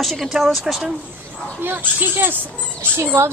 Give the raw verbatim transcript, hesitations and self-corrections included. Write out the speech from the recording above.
You can tell us, Kristen? You know, she just, she loves.